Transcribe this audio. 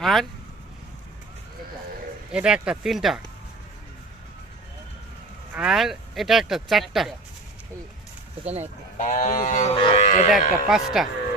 আর এটা একটা, তিনটা। আর এটা একটা, চারটা। এখানে। এটা একটা, পাঁচটা।